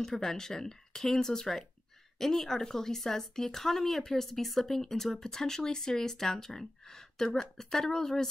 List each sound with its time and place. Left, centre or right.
0.0 s speech: centre